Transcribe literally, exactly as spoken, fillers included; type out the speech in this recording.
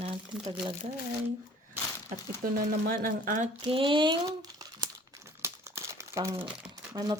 Natin paglagay. At ito na naman ang aking pang ano.